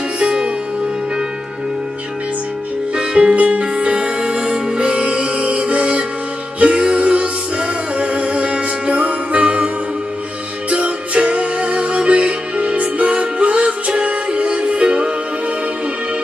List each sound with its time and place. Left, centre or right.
0.2 s music: right
3.0 s music: centre
10.7 s music: right